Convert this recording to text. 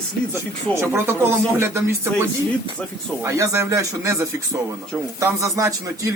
Слід зафіксовано. Що протоколом огляду місця подій? Цей слід зафіксовано. А я заявляю, що не зафіксовано. Чому? Там зазначено тільки.